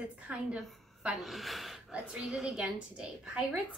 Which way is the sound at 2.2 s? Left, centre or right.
Centre.